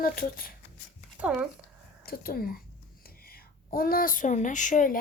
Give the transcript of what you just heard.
Tut. Tamam. Tuttun mu? Ondan sonra şöyle.